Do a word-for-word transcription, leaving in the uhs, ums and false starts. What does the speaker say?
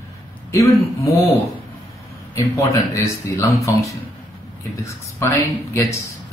Even more important is the lung function. If the spine gets